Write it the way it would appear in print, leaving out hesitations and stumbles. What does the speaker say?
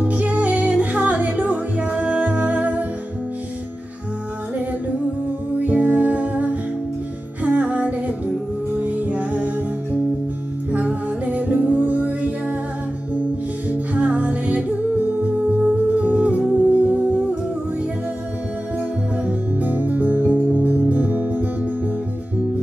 Hallelujah. Hallelujah. Hallelujah. Hallelujah. Hallelujah.